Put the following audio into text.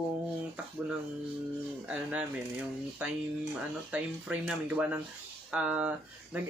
Takbo ng ano namin, yung time frame namin gawa ng nag